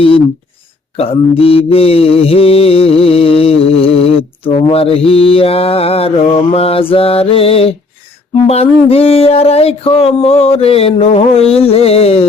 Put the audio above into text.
কান্দিবে হে। তোমার হিয়ার মাজারে বান্ধিয়া রাইখো মোরে, নইলে।